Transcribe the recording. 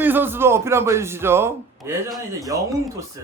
선수도 어필 한번 해주시죠. 예전에 이제 영웅 토스.